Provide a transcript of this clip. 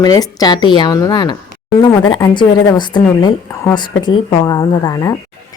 Start ചെയ്യാവുന്നതാണ്. 1 മുതൽ 5 വരെ ദിവസത്തിനുള്ളിൽ ഹോസ്പിറ്റലിൽ പോകാവുന്നതാണ്.